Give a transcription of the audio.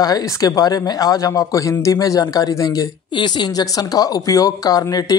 है, इसके बारे में आज हम आपको हिंदी में जानकारी देंगे। इस इंजेक्शन का उपयोग कार्निटीन।